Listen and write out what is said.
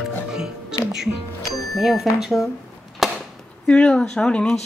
OK，正确，没有翻车。预热勺里面。